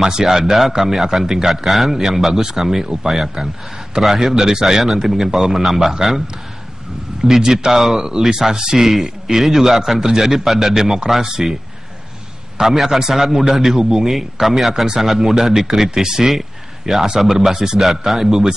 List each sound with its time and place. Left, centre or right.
0.0 s a man's voice: centre
1.7 s a man's voice: centre
7.2 s a man's voice: centre
7.7 s a man's voice: centre
8.0 s a man's voice: centre
12.7 s a man's voice: centre